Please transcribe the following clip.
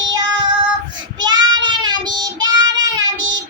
প্যারা নবী, প্যারা নবী।